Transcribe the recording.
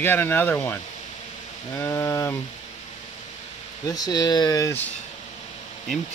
We got another one. This is